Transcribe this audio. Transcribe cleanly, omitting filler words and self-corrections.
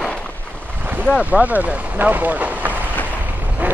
You got a brother that snowboards. And